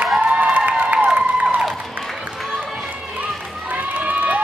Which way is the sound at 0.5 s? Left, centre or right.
Right.